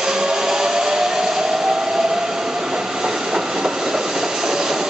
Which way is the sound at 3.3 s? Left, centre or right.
Centre.